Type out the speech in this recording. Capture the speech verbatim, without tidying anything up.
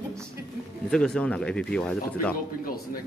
你这个是用哪个 A P P？我还是不知道。 Bingo 是那。